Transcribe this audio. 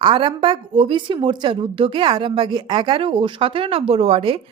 Arambagh OBC মোর্চার উদ্যোগে আরামবাগে 11 ও 17 নম্বর ওয়ার্ডে।